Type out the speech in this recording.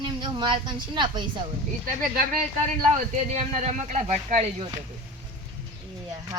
એમ જો મારે તને શીના પૈસા હોય? એ તમે ગમે એ કરીને લાવો, તે દી એમના રમકડા ભટકાડી ગયો તો. એ હા.